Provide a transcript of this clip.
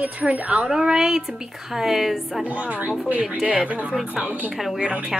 It turned out alright because, I don't know, hopefully it did. Hopefully it's not looking kind of weird on camera.